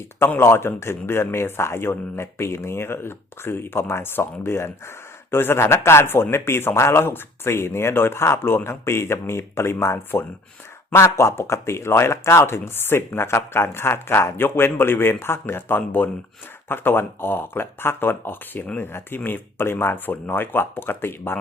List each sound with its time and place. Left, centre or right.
0.3 s speech: left